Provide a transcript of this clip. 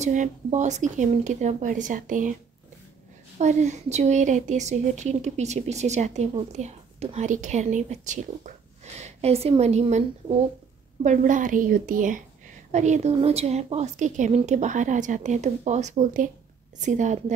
जो है बॉस की कैबिन की तरफ बढ़ जाते हैं और जो ये रहती है सेक्रेटरी इनके पीछे पीछे जाती है, बोलती है तुम्हारी खैर नहीं बच्चे लोग, ऐसे मन ही मन वो बड़बड़ा रही होती है। और ये दोनों जो है बॉस के कैबिन के बाहर आ जाते हैं। तो बॉस बोलते हैं सीधा अंदर।